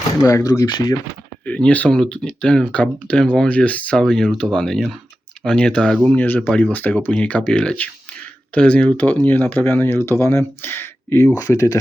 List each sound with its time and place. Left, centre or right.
0.2 s speech: left
1.5 s speech: left
3.9 s speech: centre
6.1 s speech: left
6.5 s speech: centre
9.6 s speech: left
11.3 s speech: left